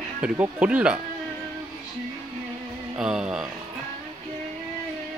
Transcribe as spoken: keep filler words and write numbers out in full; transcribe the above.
그리고 고릴라. 어.